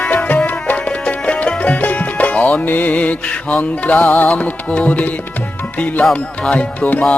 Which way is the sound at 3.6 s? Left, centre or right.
Left.